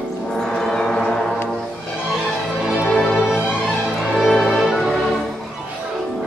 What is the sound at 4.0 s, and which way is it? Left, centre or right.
Music, centre.